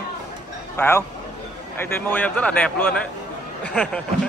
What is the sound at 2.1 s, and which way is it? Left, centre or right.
Speech, centre.